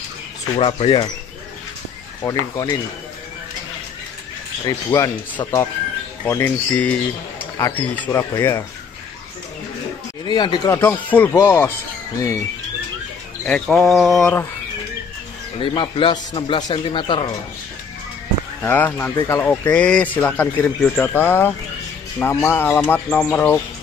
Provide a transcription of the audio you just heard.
Surabaya. Konin-konin ribuan stok konin di Adi Surabaya. Ini yang dikerodong full bos. Nih, ekor 15-16 cm. Ya, nanti kalau oke silahkan kirim biodata, nama, alamat, nomor.